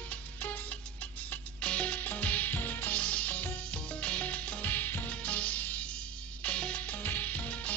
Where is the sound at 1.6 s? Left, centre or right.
Left.